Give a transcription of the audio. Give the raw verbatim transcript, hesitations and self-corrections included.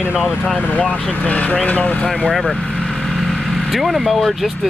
Raining all the time in Washington, it's raining all the time wherever. Doing a mower just to